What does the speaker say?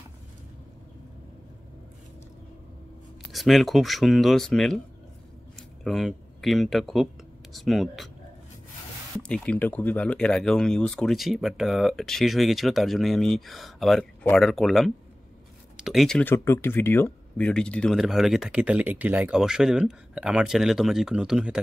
Smell খুব সুন্দর smell এবং ক্রিমটা খুব স্মুথ। এই ক্রিমটা খুবই ভালো, এর আগেও আমি ইউজ করেছি, বাট শেষ হয়ে গেছিলো, তার জন্যই আমি আবার অর্ডার করলাম। তো এই ছিল ছোট্ট একটি ভিডিও। ভিডিওটি যদি তোমাদের ভালো লেগে থাকে তাহলে একটি লাইক অবশ্যই দেবেন। আমার চ্যানেলে তোমরা যদি নতুন হয়ে থাকো।